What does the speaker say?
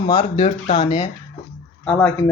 Var 4 tane. Al.